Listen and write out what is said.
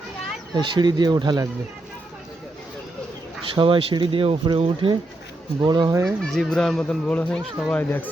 এই সিঁড়ি দিয়ে ওঠা লাগবে। সবাই সিঁড়ি দিয়ে উপরে উঠে বড় হয়ে জিব্রার মতন বড় হয়ে সবাই দেখছে।